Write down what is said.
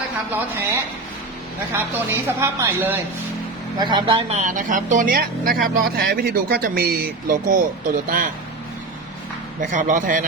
นะครับล้อแท้ นะครับ ตัวนี้สภาพใหม่เลย นะครับได้มานะครับ ตัวเนี้ยนะครับล้อแท้วิธีดูก็จะมีโลโก้โตโยต้า นะครับล้อแท้นะ